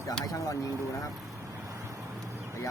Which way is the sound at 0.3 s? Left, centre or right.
Left.